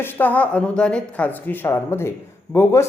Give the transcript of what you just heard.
विशेषतः अनुदानित खाजगी शाळांमध्ये बोगस.